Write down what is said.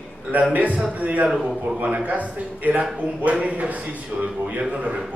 Las mesas de diálogo por Guanacaste era un buen ejercicio del gobierno de la República.